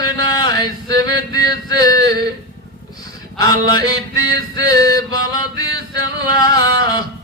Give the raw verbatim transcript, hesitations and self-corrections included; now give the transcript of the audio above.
নাই, সিমেন্ট দিয়েছে আল্লাহ, ইট দিয়েছে, বালা দিয়েছে আল্লাহ।